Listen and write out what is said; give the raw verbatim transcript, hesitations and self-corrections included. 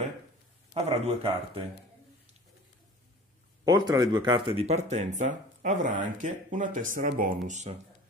Avrà due carte. Oltre alle due carte di partenza avrà anche una tessera bonus.